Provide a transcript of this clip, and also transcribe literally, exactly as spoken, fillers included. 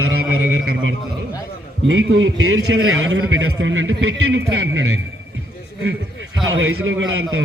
రామారావు గారు కనబడుతున్నారు. మీకు ఈ పేరు చీరలు యాభై పెట్టేస్తా అంటే పెట్టిండి ఇప్పుడే అంటున్నాడు ఆయన. ఆ వయసులో కూడా అంత.